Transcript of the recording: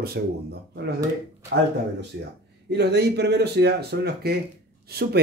Segundo. Son los de alta velocidad. Y los de hipervelocidad son los que superan.